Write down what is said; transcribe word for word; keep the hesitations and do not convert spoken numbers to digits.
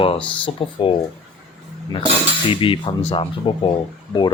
Super โฟร์ นะครับ ซี บี หนึ่งพันสามร้อย Super โฟร์ โบ